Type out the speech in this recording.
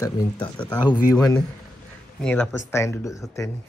Tak minta, tak tahu view mana. Ni lah first time duduk hotel ni.